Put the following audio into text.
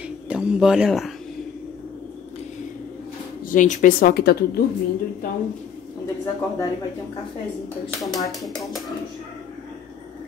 Então, bora lá. Gente, o pessoal aqui tá tudo dormindo, então quando eles acordarem vai ter um cafezinho pra eles tomarem com pão de queijo.